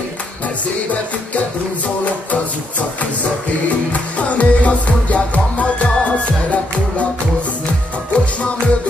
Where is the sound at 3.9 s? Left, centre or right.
Left.